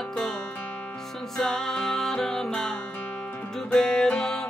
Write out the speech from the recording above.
संसारमा डुबेर।